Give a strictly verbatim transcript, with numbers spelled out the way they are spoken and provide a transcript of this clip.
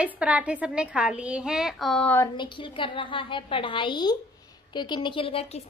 इस पराठे सबने खा लिए हैं और निखिल कर रहा है पढ़ाई, क्योंकि निखिल का किस